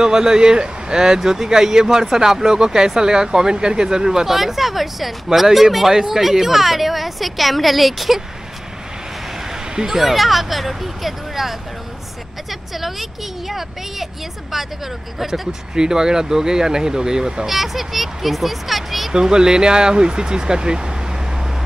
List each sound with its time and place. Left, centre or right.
0.0 s a man's voice: centre
4.3 s a woman's voice: centre
9.8 s a woman's voice: centre
15.1 s speech: centre
15.7 s a man's voice: right
17.5 s a woman's voice: centre
19.1 s a man's voice: right